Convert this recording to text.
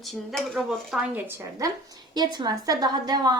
İçinde robottan geçirdim. Yetmezse daha devam.